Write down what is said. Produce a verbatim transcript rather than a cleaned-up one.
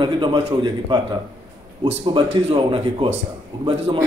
Kitu ambacho hujakipata. Usipobatizwa unakikosa. Ukibatizwa.